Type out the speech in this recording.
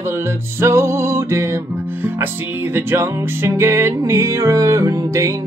Looked so dim. I see the junction get nearer and danger.